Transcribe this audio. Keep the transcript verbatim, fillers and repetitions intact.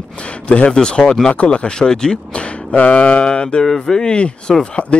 They have this hard knuckle like I showed you. Uh, they're very sort of, they